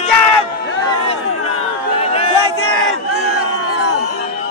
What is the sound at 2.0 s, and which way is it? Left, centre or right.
Chatter, centre.